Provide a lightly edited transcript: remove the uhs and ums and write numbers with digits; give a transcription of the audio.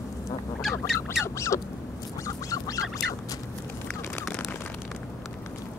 (no speech)